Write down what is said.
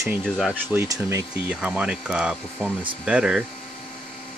Changes actually to make the harmonic performance better.